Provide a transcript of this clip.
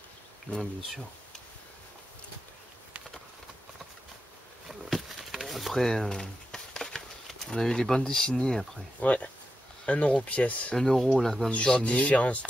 Ouais, bien sûr. Après, on a eu les bandes dessinées après. Ouais. 1 euro pièce. 1 euro la bande Sur dessinée. Différents.